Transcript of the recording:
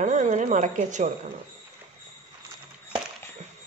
അങ്ങനെ മടക്കി വെച്ച് കൊടുക്കുന്നത്.